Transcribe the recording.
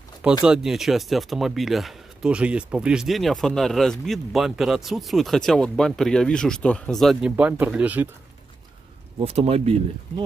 По задней части автомобиля тоже есть повреждения, фонарь разбит, бампер отсутствует. Хотя вот бампер, я вижу, что задний бампер лежит в автомобиле. Ну,